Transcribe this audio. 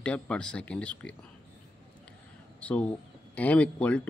Per second square. So m equal